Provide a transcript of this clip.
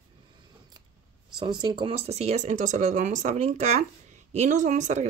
Son 5 mostacillas, entonces las vamos a brincar y nos vamos a regresar.